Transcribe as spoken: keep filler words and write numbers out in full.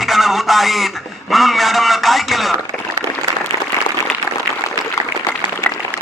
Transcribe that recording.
ठिकाणी होत आहेत. म्हणून मॅडमनं काय केलं?